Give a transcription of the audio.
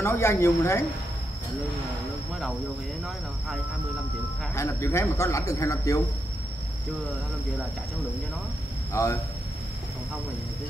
Nói ra nhiều một tháng. Lương mới đầu vô thì nói là 25 triệu một tháng. 25 triệu tháng mà có lãnh được 25 triệu? Chưa, 25 triệu là trả sản lượng cho nó. Ờ. Còn không thì.